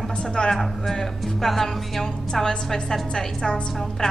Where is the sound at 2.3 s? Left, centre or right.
Left.